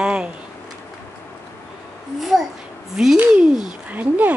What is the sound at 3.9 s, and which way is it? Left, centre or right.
Speech, centre.